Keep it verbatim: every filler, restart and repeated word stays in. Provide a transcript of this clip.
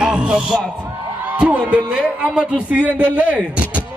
After that, tuendelee ama tusiendelee?